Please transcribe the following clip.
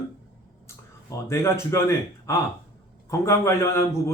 내가 주변에 건강 관련한 부분.